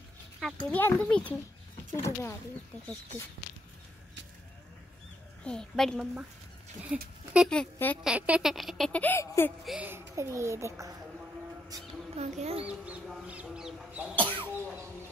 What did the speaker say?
आपके भी अंदर बीच में वीडियो बना रही हूँ अपने घर की। है बड़ी मम्मा। अरे ये देखो कहाँ गया।